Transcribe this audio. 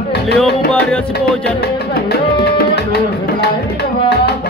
Lion bu Barrière Sipa Odiane.